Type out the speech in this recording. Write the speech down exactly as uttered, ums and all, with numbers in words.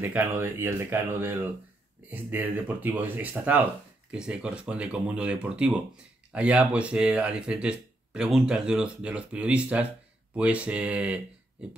Decano de, y el decano del, del Deportivo Estatal, que se corresponde con Mundo Deportivo. Allá, pues, eh, a diferentes preguntas de los, de los periodistas, pues eh,